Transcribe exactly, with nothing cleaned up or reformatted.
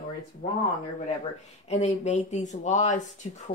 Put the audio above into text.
or it's wrong or whatever. And they made these laws to